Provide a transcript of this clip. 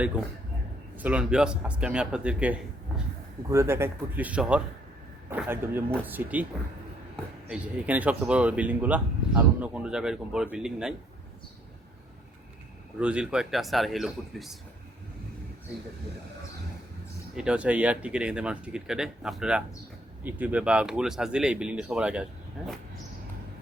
আলাইকুম। চলুন বিয়স, আজকে আমি আপনাদেরকে ঘুরে দেখাই পুটলিস শহর, একদম যে মূল সিটি। এই যে এখানে সবচেয়ে বড় বড় বিল্ডিংগুলো, আর অন্য কোনো জায়গায় এরকম বড় বিল্ডিং নাই। রোজিল কয়েকটা আছে, আর হেলো পুটলিস। এটা হচ্ছে এয়ার টিকিট, এখানে মানুষ টিকিট কাটে। আপনারা ইউটিউবে বা গুগলে সার্চ দিলে এই বিল্ডিংটা সবার আগে আসবে। হ্যাঁ।